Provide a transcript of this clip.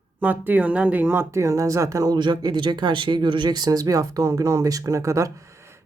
Maddi yönden değil, maddi yönden zaten olacak edecek her şeyi göreceksiniz. Bir hafta 10 gün 15 güne kadar.